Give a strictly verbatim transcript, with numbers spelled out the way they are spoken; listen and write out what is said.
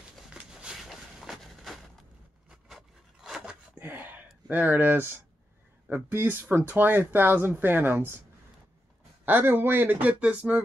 There it is. The Beast from twenty thousand Fathoms. I've been waiting to get this movie.